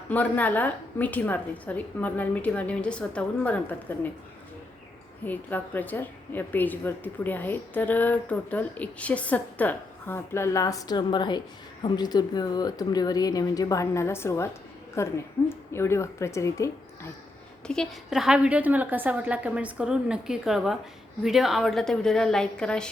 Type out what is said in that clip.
मरणाला मिठी मारणे, सॉरी, मरणाला मिठी मारणे म्हणजे स्वतःहून मरण पत्करणे. हे वाक्प्रचार या पेजवरती पुढे आहे. तर टोटल 170 हा आपला लास्ट नंबर आहे. हमरी तुमरीवर येणे म्हणजे भांडणाला सुरुवात करणे. एवढे वाक्प्रचार इथे आहेत. ठीक आहे. तर हा व्हिडिओ तुम्हाला कसा वाटला कमेंट्स करून नक्की कळवा. व्हिडिओ आवडला तर व्हिडिओला लाईक करा.